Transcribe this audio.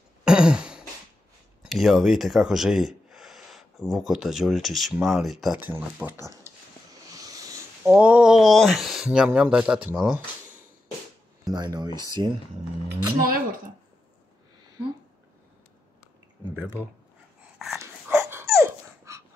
I evo vidite kako živi Vukota Đuričić, mali tatin lepotan. O, njam, njam, daj tati malo. Najnoviji sin. Malo jogurta. Bebo.